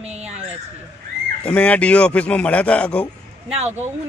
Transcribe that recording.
અમે અહીંયા આવ્યા છીએ. તમે અહીંયા ડુ ઓફિસમાં મળ્યા હતા અગાઉ? ના, અગાઉ હું.